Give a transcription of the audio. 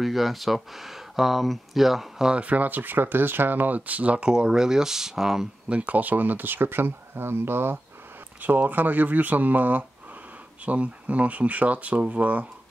You guys. So yeah, if you're not subscribed to his channel, it's Zaku Aurelius. Link also in the description. And so I'll kind of give you some you know, some shots of.